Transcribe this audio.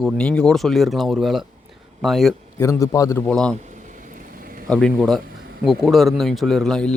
நீங்கள் கூட சொல்லியிருக்கலாம், ஒரு வேளை நான் இருந்து பார்த்துட்டு போகலாம் அப்படின்னு கூட உங்கள் கூட இருந்தவங்க சொல்லியிருக்கலாம். இல்லை.